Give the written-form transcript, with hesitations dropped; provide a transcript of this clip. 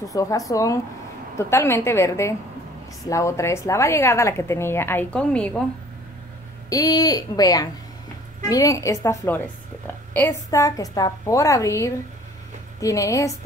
Sus hojas son totalmente verde. La otra es la variegada, la que tenía ahí conmigo. Y vean, miren estas flores. Esta que está por abrir, tiene esta.